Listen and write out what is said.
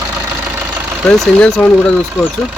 Friends, engine sound కూడా చూసుకోవచ్చు.